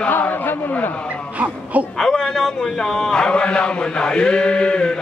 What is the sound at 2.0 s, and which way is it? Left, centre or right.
A man's voice, centre.